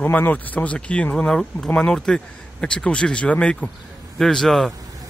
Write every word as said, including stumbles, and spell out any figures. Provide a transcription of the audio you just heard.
Roma Norte. Estamos aquí en Roma, Roma Norte, Mexico City, Ciudad de México. There's a